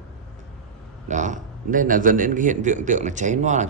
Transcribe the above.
Đó, nên là dẫn đến cái hiện tượng tượng là cháy loa.